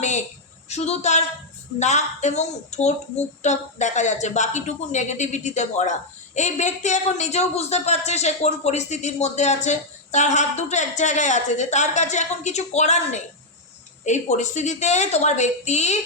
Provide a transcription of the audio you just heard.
মেঘ, শুধু তার নাক এবং ঠোঁট মুখটা দেখা যাচ্ছে, বাকিটুকু নেগেটিভিটিতে ভরা। এই ব্যক্তি এখন নিজেও বুঝতে পারছে সে কোন পরিস্থিতির মধ্যে আছে। তার হাত দুটো এক জায়গায় আছে যে তার কাছে এখন কিছু করার নেই। এই পরিস্থিতিতে তোমার ব্যক্তি।